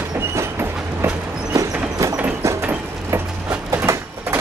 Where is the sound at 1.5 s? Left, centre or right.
Right.